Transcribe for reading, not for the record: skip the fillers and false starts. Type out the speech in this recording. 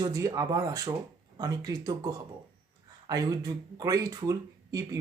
যদি আবার আসো, আমি কৃতজ্ঞ হব। I would be grateful if you.